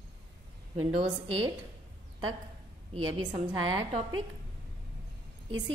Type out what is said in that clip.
Windows 8 तक ये अभी समझाया है टॉपिक। इसी।